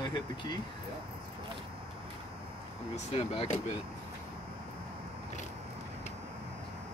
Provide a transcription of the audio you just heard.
I hit the key? Yeah, let's try it. I'm gonna stand back a bit.